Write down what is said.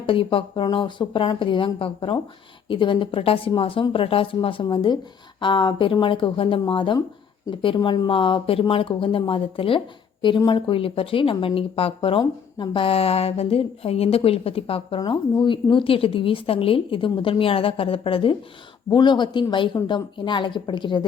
பதிவு பார்க்க போகிறோம்னா ஒரு சூப்பரான பதிவு தாங்க பார்க்க போகிறோம். இது வந்து புரட்டாசி மாதம். புரட்டாசி மாதம் வந்து பெருமாளுக்கு உகந்த மாதம். இந்த பெருமாளுக்கு உகந்த மாதத்தில் பெருமாள் கோயிலை பற்றி நம்ம இன்றைக்கி பார்க்க போகிறோம். நம்ம வந்து எந்த கோயிலை பற்றி பார்க்க போகிறோம்னா 108 திவ்யஸ்தங்களில் இது முதன்மையானதாக கருதப்படுது. பூலோகத்தின் வைகுண்டம் என அழைக்கப்படுகிறது.